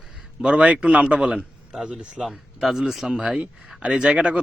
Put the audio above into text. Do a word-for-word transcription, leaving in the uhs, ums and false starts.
বড় ভাই, একটু নামটা বলেন। তাজুল ইসলাম। তাজুল ইসলাম ভাই, আর এই জায়গাটা?